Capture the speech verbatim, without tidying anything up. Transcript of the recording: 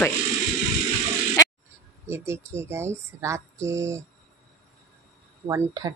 ये देखिए गाइस, रात के वन थर्टी।